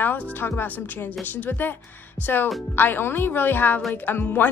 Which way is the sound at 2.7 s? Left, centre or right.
Left.